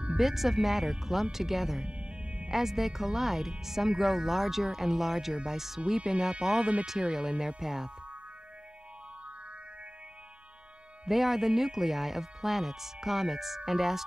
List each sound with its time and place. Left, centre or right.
0.2 s speech: centre
1.9 s music: right
2.5 s speech: centre
11.1 s speech: centre